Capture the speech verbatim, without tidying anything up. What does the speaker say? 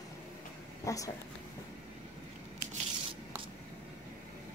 That's her.